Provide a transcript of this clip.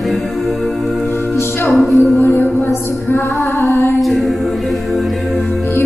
You showed me what it was to cry.